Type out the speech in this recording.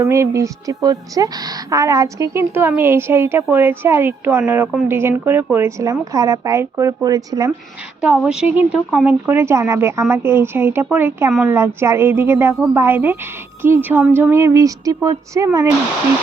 বৃষ্টি পড়ছে। আর আজকে কিন্তু আমি এই শাড়িটা পরেছি, আর একটু অন্যরকম ডিজাইন করে পরেছিলাম, খাড়া পায়ের করে পরেছিলাম। তো অবশ্যই কিন্তু কমেন্ট করে জানাবে আমাকে এই শাড়িটা পরে কেমন লাগছে। আর এইদিকে দেখো বাইরে কি ঝমঝমিয়ে বৃষ্টি পড়ছে, মানে।